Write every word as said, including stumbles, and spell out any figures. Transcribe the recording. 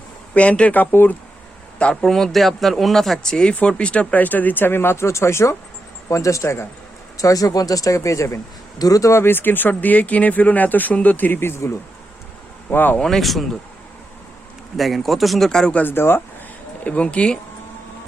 প্যান্টের কাপড়, তারপর মধ্যে আপনার ওড়না থাকছে। এই ফোর পিসটার প্রাইসটা দিচ্ছি আমি মাত্র ছয়শো পঞ্চাশ টাকা। ছয়শো পঞ্চাশ টাকা পেয়ে যাবেন। দ্রুতভাবে স্ক্রিনশট দিয়ে কিনে ফেলুন এত সুন্দর থ্রি পিসগুলো। ওয়াও, অনেক সুন্দর। দেখেন কত সুন্দর কারুকাজ দেওয়া এবং কি।